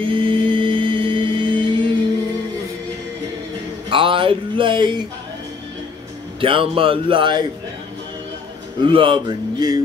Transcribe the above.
I lay down my life loving you.